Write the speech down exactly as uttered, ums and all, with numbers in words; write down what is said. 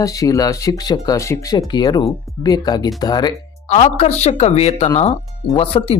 ಶೀಲ ಶಿಕ್ಷಕ ಶಿಕ್ಷಕಿಯರು ಬೇಕಾಗಿದ್ದಾರೆ. ಆಕರ್ಷಕ ವೇತನ, ವಸತಿ.